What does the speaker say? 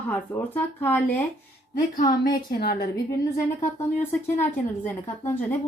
Harfi ortak. KL ve KM kenarları birbirinin üzerine katlanıyorsa kenar kenar üzerine katlanınca ne